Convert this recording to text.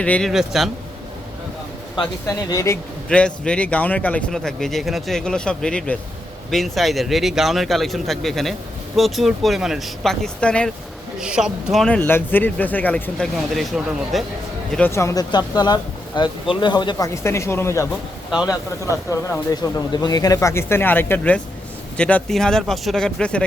Ready dress চান, Pakistani ready dress, ready গাউনের কালেকশনও থাকবে। যে এখানে হচ্ছে এগুলো সব রেডি ড্রেস, বিন সাইজের রেডি গাউনের কালেকশন থাকবে এখানে প্রচুর পরিমাণের। পাকিস্তানের সব ধরনের লাক্সারি ড্রেসের কালেকশন থাকবে আমাদের এই শোরুমটার মধ্যে, যেটা হচ্ছে আমাদের চারতলার। বললে হবে যে পাকিস্তানি শোরুমে যাব, তাহলে আপনারা চলে আসতে পারবেন আমাদের এই শোরুমটার মধ্যে। এবং এখানে পাকিস্তানি আরেকটা ড্রেস, যেটা 3500 টাকার ড্রেস, এটা।